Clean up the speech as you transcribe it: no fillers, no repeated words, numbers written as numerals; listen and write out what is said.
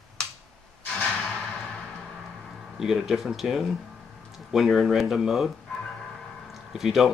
You get a different tune when you're in random mode. If you don't